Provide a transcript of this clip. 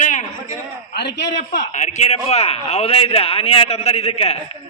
ಅರಕೇರಪ್ಪ. ಅರ್ಕೇರಪ್ಪ, ಹೌದಾ? ಇದ ಆನಿ ಆಟ ಅಂತಾರ ಇದಕ್ಕ.